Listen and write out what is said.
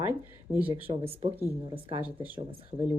ніж якщо ви спокійно розкажете, що вас хвилює.